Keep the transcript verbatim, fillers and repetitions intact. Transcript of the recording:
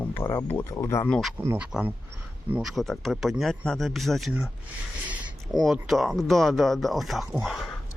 Поработал. Да, ножку, ножку, а ну, ножку так приподнять надо обязательно. Вот так, да, да, да, вот так. О.